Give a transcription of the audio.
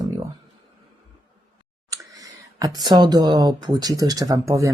Miło. A co do płci, to jeszcze Wam powiem.